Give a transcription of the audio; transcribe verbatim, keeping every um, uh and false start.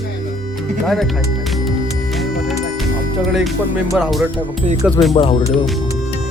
नाही नाही, खाई खाई. आमच्याकडे एक पण मेंबर आवडत नाही, फक्त एकच मेंबर आवडत आहे.